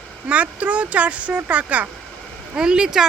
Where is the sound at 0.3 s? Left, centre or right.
Right.